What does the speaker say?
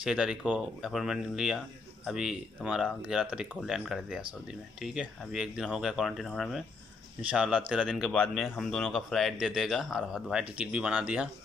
6 तारीख को अपॉइंटमेंट लिया, अभी तुम्हारा 11 तारीख को लैंड कर दिया सऊदी में, ठीक है। अभी एक दिन हो गया क्वारंटीन होने में, इंशाअल्लाह 13 दिन के बाद में हम दोनों का फ़्लाइट दे देगा। अराफत भाई टिकट भी बना दिया।